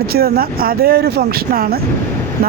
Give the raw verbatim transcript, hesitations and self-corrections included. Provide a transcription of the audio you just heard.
കാണിച്ചു തന്ന അതേ ഒരു ഫങ്ഷനാണ്.